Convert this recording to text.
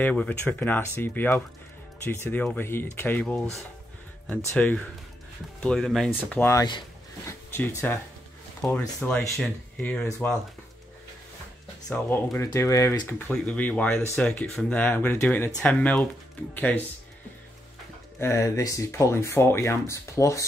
Here with a tripping RCBO due to the overheated cables, and two, blew the main supply due to poor installation here as well. So what we're going to do here is completely rewire the circuit from there. I'm going to do it in a 10mm in case this is pulling 40 amps plus.